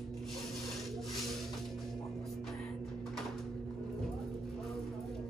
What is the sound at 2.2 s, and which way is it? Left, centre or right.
Music, centre.